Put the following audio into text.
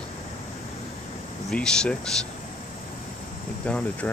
V6. Look down the